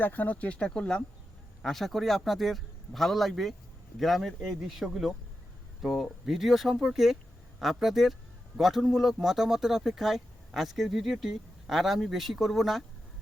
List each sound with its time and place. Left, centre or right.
0.0 s speech: left; by 12.8 s centre